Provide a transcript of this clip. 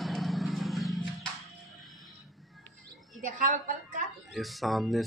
ये सामने।